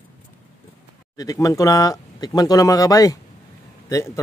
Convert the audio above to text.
Titikman ko na mga kabay.